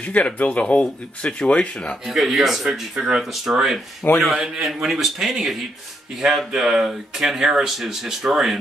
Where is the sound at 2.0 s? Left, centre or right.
Centre.